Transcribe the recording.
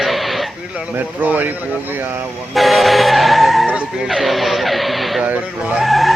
Metro വഴി പോവുകയാണ്. Road cross ചെയ്യാൻ വളരെ ബുദ്ധിമുട്ടായിട്ടുള്ള.